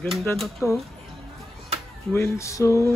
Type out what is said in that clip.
Ganda na to. Wilson.